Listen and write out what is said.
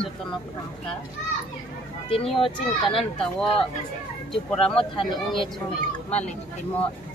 Jotono khulumkha. Tini o chini Kananta o Tripura Mothani wngye chwng bai malai phaimo.